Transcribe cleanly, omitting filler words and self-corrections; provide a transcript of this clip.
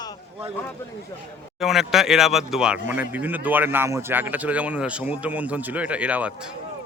যেমন একটা এরাবাত দুয়ার, মানে বিভিন্ন দুয়ারের নাম হচ্ছে। আগেটা ছিল যেমন সমুদ্র মন্থন ছিল, এটা এরাবাত।